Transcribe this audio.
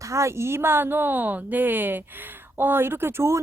다 2만원. 네. 이렇게 좋은.